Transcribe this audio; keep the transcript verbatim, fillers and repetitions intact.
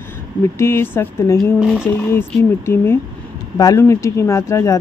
मिट्टी सख्त नहीं होनी चाहिए। इसकी मिट्टी में बालू मिट्टी की मात्रा ज़्यादा।